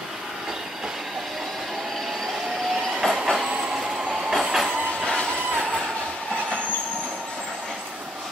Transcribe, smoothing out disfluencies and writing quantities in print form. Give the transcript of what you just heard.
(no speech)